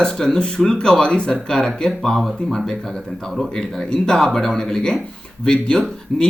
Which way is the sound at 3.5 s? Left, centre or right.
Centre.